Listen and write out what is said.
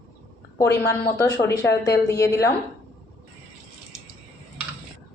পরিমাণ মতো সরিষার তেল দিয়ে দিলাম।